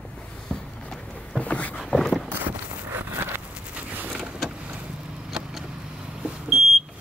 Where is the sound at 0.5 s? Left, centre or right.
Centre.